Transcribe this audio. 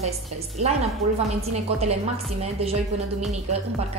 Vest Fest. Line-up-ul va menține cotele maxime de joi până duminică în parcarea.